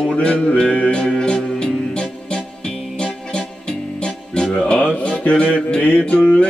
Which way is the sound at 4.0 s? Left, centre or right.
Left.